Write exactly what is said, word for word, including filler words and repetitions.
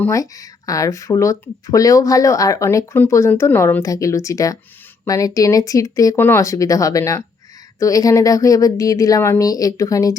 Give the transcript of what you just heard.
হয় আর ফুলও ফুলেও ভালো, আর অনেকক্ষণ পর্যন্ত নরম থাকে লুচিটা, মানে টেনে ছিঁড়তে কোনো অসুবিধা হবে না। তো এখানে দেখো এবার দিয়ে দিলাম আমি একটুখানি।